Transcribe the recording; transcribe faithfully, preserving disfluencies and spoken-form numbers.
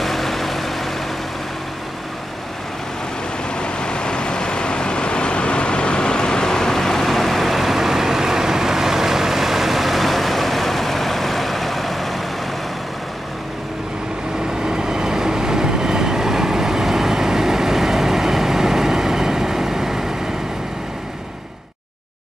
(no speech)